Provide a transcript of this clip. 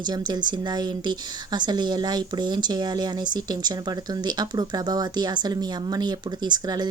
నిజం తెలిసిందా ఏంటి, అసలు ఎలా ఇప్పుడు ఏం చేయాలి అనేసి టెన్షన్ పడుతుంది. అప్పుడు ప్రభావతి అసలు మీ అమ్మని ఎప్పుడు తీసుకురాలేదు.